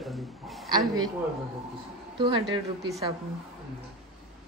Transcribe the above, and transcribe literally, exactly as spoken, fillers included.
ಅವೇ two hundred rupees ಆಪುಂಡು.